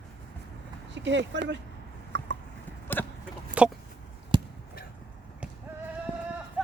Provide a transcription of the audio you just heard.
쉽게 해. 빨리 빨리. 톡.